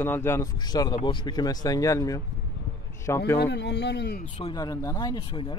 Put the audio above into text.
Alacağınız kuşlar da boş bir kümesten gelmiyor. Şampiyon Onların soylarından aynı soyları.